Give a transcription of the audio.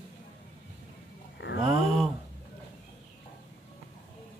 Wow.